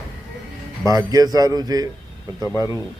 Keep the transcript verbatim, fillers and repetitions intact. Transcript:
ભાગ્ય સારું છે, પણ તમારું.